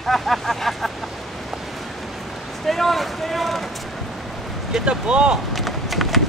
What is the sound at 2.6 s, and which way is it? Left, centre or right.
Speech, centre.